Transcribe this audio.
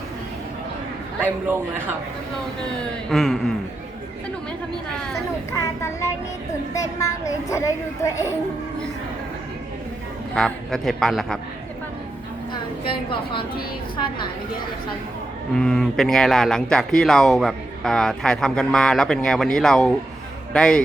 เต็มโรงเลยครับ เต็มโรงเลย อืมอืม สนุกไหมคะมีนา สนุกค่ะ ตอนแรกนี่ตื่นเต้นมากเลยจะได้ดูตัวเอง ครับแล้วเทปันล่ะครับ เกินกว่าความที่คาดหมายไปเยอะเลยครับ เป็นไงล่ะหลังจากที่เราแบบถ่ายทำกันมาแล้วเป็นไงวันนี้เราได้